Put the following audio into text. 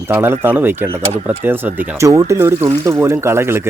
തണലത്താണ് വെക്കേണ്ടത്, അത് പ്രത്യേകം ശ്രദ്ധിക്കണം. ചുവട്ടിൽ ഒരു തുണ്ട് പോലും കള കിളുക്കരുത്.